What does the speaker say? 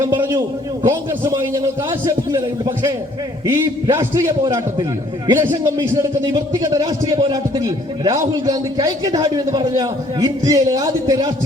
പറഞ്ഞു, കോൺഗ്രസുമായി ഞങ്ങൾക്ക് ആശയഭിന്നതയുണ്ട്, പക്ഷേ ഈ രാഷ്ട്രീയ പോരാട്ടത്തിൽ, ഇലക്ഷൻ കമ്മീഷൻ എടുക്കുന്ന ഈ വൃത്തികെട്ട രാഷ്ട്രീയ പോരാട്ടത്തിൽ രാഹുൽ ഗാന്ധിക്ക് ഐക്യദാർഢ്യം എന്ന് പറഞ്ഞ ഇന്ത്യയിലെ ആദ്യത്തെ രാഷ്ട്രീയ